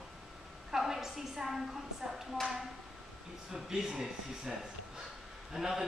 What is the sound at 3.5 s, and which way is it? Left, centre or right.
Speech, centre.